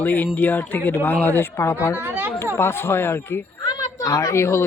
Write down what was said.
ইন্ডিয়ার থেকে বাংলাদেশ পারাপার পাস হয় আর কি। আর এই হলো।